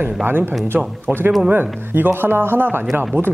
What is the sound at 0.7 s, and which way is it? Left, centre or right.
Speech, centre.